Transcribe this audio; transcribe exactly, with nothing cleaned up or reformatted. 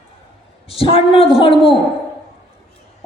সারনা ধর্ম।